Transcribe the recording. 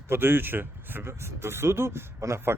Подаючи себе до суду, вона.